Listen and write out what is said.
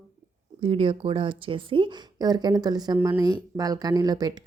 Video కూడా వచ్చేసి ఎవరికైనా తులసమ్మని బాల్కనీలో.